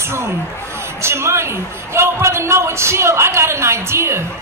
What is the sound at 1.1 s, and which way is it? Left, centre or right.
Speech, right.